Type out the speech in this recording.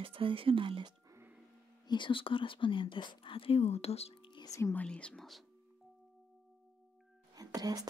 Tradicionales y sus correspondientes atributos y simbolismos. Entre estas